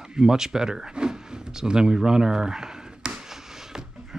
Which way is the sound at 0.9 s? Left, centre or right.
Right.